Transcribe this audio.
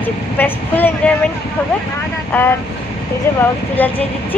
বেশ ফুল এনজয়মেন্ট হবে। আর এই যে বাবাকে চুল আঁচড়ে দিচ্ছি।